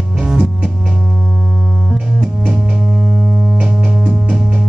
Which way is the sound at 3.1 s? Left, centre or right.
Right.